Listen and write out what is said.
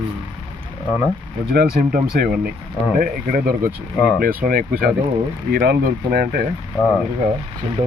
అవునా? Original symptoms ఇవన్నీ. అంటే ఇక్కడే దొరకచ్చు, ఈ ప్లేస్ లోనే ఎక్కువ శాతం ఈ రాళ్ళు దొరుకుతున్నాయంటే సిమ్టమ్స్.